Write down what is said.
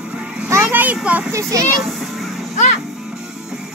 I like how you both just say no. Ah!